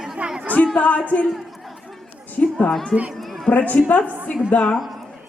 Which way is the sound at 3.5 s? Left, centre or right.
Left.